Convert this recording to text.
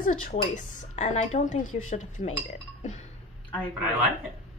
It's a choice, and I don't think you should have made it. I agree. But I like it.